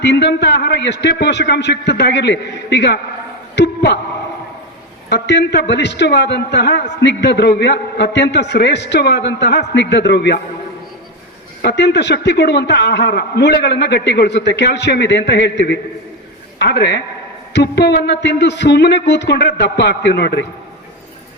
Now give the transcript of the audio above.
ತಿಂದಂಥ ಆಹಾರ ಎಷ್ಟೇ ಪೋಷಕಾಂಶಯುಕ್ತದ್ದಾಗಿರಲಿ, ಈಗ ತುಪ್ಪ ಅತ್ಯಂತ ಬಲಿಷ್ಠವಾದಂತಹ ಸ್ನಿಗ್ಧ ದ್ರವ್ಯ, ಅತ್ಯಂತ ಶ್ರೇಷ್ಠವಾದಂತಹ ಸ್ನಿಗ್ಧ ದ್ರವ್ಯ, ಅತ್ಯಂತ ಶಕ್ತಿ ಕೊಡುವಂಥ ಆಹಾರ, ಮೂಳೆಗಳನ್ನು ಗಟ್ಟಿಗೊಳಿಸುತ್ತೆ, ಕ್ಯಾಲ್ಸಿಯಂ ಇದೆ ಅಂತ ಹೇಳ್ತೀವಿ. ಆದರೆ ತುಪ್ಪವನ್ನು ತಿಂದು ಸುಮ್ಮನೆ ಕೂತ್ಕೊಂಡ್ರೆ ದಪ್ಪ ಆಗ್ತೀವಿ ನೋಡ್ರಿ.